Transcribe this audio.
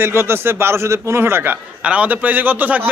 Sell করতেছে 1200 থেকে 1500 টাকা। আর আমাদের প্রাইসে কত থাকবে?